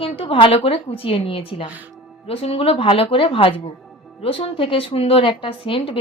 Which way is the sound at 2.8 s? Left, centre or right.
Left.